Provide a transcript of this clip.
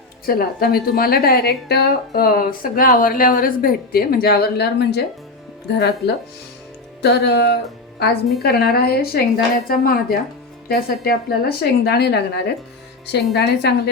चला आता मी तुम्हाला डायरेक्ट सगळं आवरल्यावरच भेटते, म्हणजे आवरल्यावर म्हणजे घरातलं. तर आज मी करणार आहे शेंगदाण्याचा महाद्या. त्यासाठी आपल्याला शेंगदाणे लागणार आहेत. शेंगदाणे चांगले.